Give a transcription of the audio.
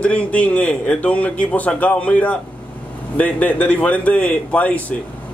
Dream Team. Esto es un equipo sacado, mira, de diferentes países.